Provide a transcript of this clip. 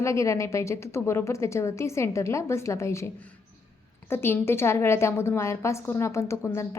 गेला नाही पाहिजे, तर तो बरोबर त्याच्यावरती सेंटरला बसला पाहिजे. तर 3 ते 4 वेळा त्यामधून वायर पास करून आपण तो कुंदन.